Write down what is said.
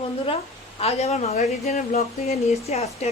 বন্ধুরা, আজ আবার মাদার কিচেনের ব্লগ থেকে নিয়ে এসেছি। আজকে।